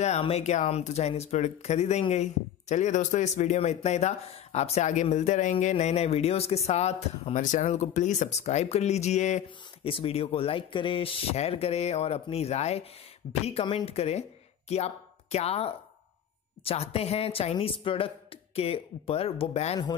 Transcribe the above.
हमें क्या, हम तो चाइनीज़ प्रोडक्ट खरीदेंगे ही। चलिए दोस्तों, इस वीडियो में इतना ही था। आपसे आगे मिलते रहेंगे नए नए वीडियोस के साथ। हमारे चैनल को प्लीज़ सब्सक्राइब कर लीजिए, इस वीडियो को लाइक करें, शेयर करें और अपनी राय भी कमेंट करें कि आप क्या चाहते हैं चाइनीज़ प्रोडक्ट के ऊपर वो बैन होना।